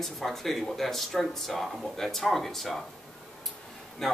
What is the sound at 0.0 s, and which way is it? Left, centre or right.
Speech, centre.